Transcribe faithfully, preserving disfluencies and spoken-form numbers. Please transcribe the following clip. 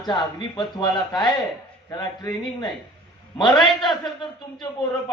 आमच्या अग्निपथवाला काय आहे? त्याला ट्रेनिंग नाही. मरायचं असेल तर तुमचे पोरं.